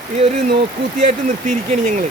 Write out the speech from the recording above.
ഈ ഒരു നോക്കൂത്തിയായിട്ട് നിർത്തിയിരിക്കുകയാണ് ഞങ്ങൾ.